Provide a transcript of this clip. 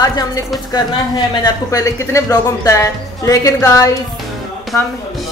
आज हमने कुछ करना है, मैंने आपको पहले कितने ब्लॉगों में बताया है, लेकिन गाइस हम।